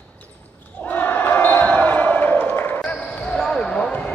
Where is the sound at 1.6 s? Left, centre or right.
Left.